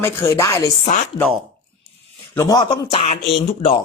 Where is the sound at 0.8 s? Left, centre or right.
Left.